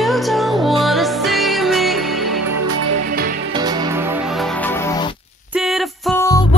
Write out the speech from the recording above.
You don't wanna see me. Did a full